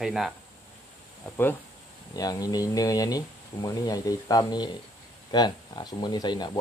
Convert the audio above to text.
Saya nak apa yang inner-inner yang ni, semua ni yang hitam-hitam ni kan. Semua ni saya nak buat.